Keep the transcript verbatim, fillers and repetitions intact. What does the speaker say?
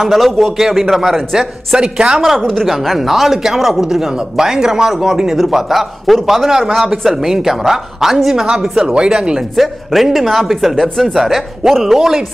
அந்த அளவுக்கு ஓகே அப்படின்ற மாதிரி இருந்துச்சு. சரி, கேமரா கொடுத்துருக்காங்க, நாலு கேமரா கொடுத்துருக்காங்க, பயங்கரமா இருக்கும் அப்படின்னு எதிர்பார்த்தா ஒரு பதினாறு mega pixel main camera, அஞ்சு mega pixel wide angle lens, ரெண்டு mega pixel depth sensor, ஒரு லோ லைட்.